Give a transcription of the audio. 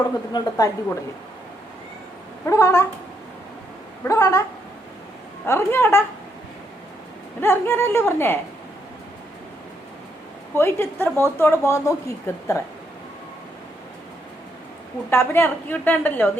തുടങ്ങും നിങ്ങളുടെ തല്ലുകൂടല്. ഇവിടെ വാടാ, ഇവിടെ വാടാ, ഇറങ്ങി വാടാ. ഇവിടെ ഇറങ്ങിയാലല്ലേ പറഞ്ഞേ? പോയിട്ട് ഇത്ര മുഖത്തോടെ മുഖം നോക്കി ഇത്ര കുട്ടാപ്പിനെ ഇറക്കി വിട്ടാണ്ടല്ലോ.